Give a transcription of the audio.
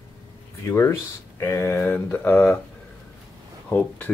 Viewers, and hope to